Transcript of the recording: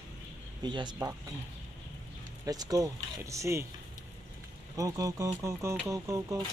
We just barking. Let's go. Let's see. Go, go, go, go, go, go, go, go.